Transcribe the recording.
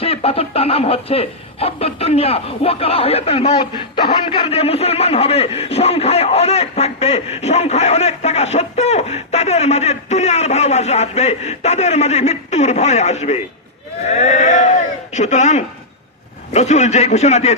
সেই পাথরটার নাম হচ্ছে হুব্বুদ দুনিয়া ওয়া কারাহিয়াতুল মাউত। তখনকার যে মুসলমান হবে সংখ্যায় অনেক থাকবে, সংখ্যায় অনেক থাকা সত্ত্বেও তাদের মাঝে দুনিয়ার ভালোবাসা আসবে, তাদের মাঝে মৃত্যুর ভয় আসবে। সুতরাং রসুল যে ঘোষণা দিয়ে